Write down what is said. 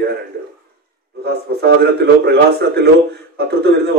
ചെയ്യാനുണ്ട്. പ്രസാധനത്തിലോ പ്രകാശനത്തിലോ പത്രത്തിൽ വരുന്ന.